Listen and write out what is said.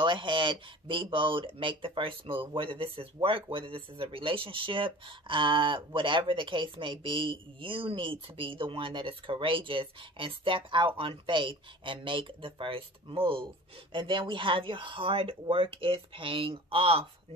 Ahead, be bold, make the first move. Whether this is work, whether this is a relationship, whatever the case may be, you need to be the one that is courageous and step out on faith and make the first move. And then we have your hard work is paying off.